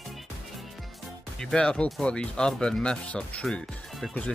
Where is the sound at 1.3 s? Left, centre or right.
Centre.